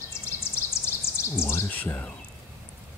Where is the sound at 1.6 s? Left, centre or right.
Left.